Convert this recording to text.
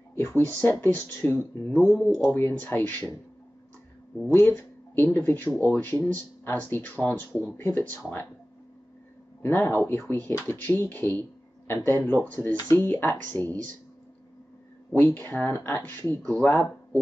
If we set this to normal orientation with individual origins as the transform pivot type, now if we hit the G key and then lock to the Z axis, we can actually grab